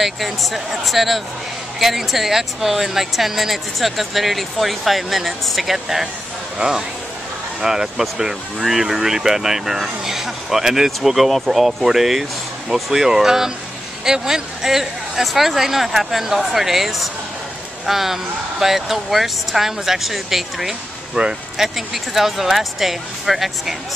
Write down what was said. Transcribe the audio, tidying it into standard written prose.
Like instead of getting to the expo in like 10 minutes, it took us literally 45 minutes to get there. Oh. Ah, that must have been a really, really bad nightmare. Yeah. Well, and this will go on for all 4 days, mostly, or? As far as I know, it happened all 4 days. But the worst time was actually day 3. Right. I think because that was the last day for X Games.